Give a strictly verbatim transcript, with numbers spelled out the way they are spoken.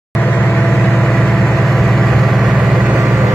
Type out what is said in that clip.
(no speech)